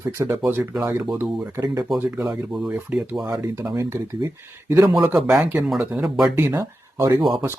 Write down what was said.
Fixed ಡೆಪಾಸಿಟ್ಗಳಾಗಿರ್ಬೋದು, recurring ಡೆಪಾಸಿಟ್ಗಳಾಗಿರ್ಬೋದು, FD ಅಥವಾ RD ಅಂತ ನಾವೇನ್ ಕರಿತೀವಿ, ಇದರ ಮೂಲಕ ಬ್ಯಾಂಕ್ ಏನ್ ಮಾಡುತ್ತೆ ಅಂದ್ರೆ ಬಡ್ಡಿನ ಅವರಿಗೆ ವಾಪಸ್.